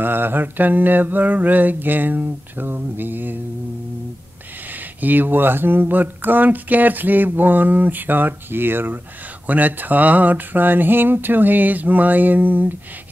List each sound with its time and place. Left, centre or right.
0.0 s speech: right
5.0 s speech: right